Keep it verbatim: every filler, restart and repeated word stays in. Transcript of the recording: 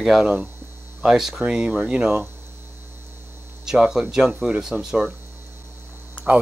Out on ice cream or, you know, chocolate, junk food of some sort. I